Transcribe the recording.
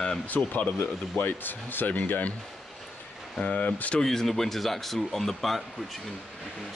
It's all part of the weight saving game. Still using the Winters axle on the back, which you can